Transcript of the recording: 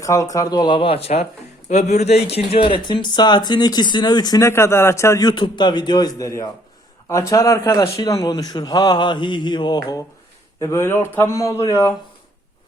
Kalkar dolabı açar. Öbürü de ikinci öğretim saatin ikisine üçüne kadar açar, YouTube'da video izler ya. Açar arkadaşıyla konuşur. Ha ha hi hi ho ho. E böyle ortam mı olur ya?